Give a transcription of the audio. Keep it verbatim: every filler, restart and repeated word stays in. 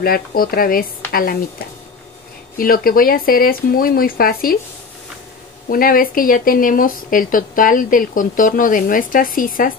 Doblar otra vez a la mitad. Y lo que voy a hacer es muy muy fácil. Una vez que ya tenemos el total del contorno de nuestras sisas,